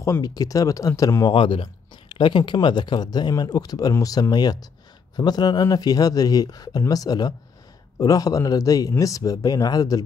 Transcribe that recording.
قم بكتابة أنت المعادلة، لكن كما ذكرت دائما اكتب المسميات. فمثلا أنا في هذه المسألة ألاحظ أن لدي نسبة بين عدد.